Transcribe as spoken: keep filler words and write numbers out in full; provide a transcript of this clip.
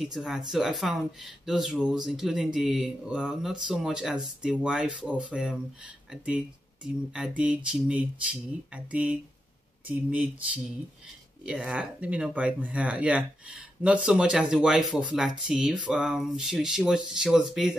To her. So I found those roles, including the, well, not so much as the wife of um Ade Adedimeji, Adedimeji. Yeah, let me not bite my hair. Yeah, not so much as the wife of Lateef. Um, she she was she was based.